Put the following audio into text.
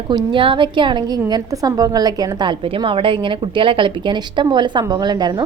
കുഞ്ഞാവയ്ക്കാണെങ്കിൽ ഇങ്ങനത്തെ സംഭവങ്ങളിലൊക്കെയാണ് താല്പര്യം. അവിടെ ഇങ്ങനെ കുട്ടികളെ കളിപ്പിക്കാൻ ഇഷ്ടം പോലെ സംഭവങ്ങളുണ്ടായിരുന്നു.